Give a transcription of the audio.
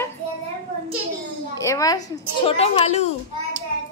এবার ছোট ভালু।